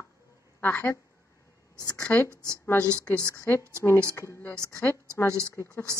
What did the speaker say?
لاحظ script majuscule script minuscule script majuscule.